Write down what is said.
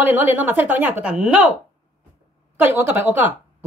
Le nuav le nuav mas txhaj le tau nyaj. Kuv tas no, koj yuav ua koj pais ua koj.